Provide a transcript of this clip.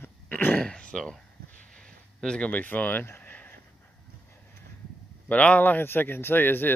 So this is gonna be fun. But all I can say is this.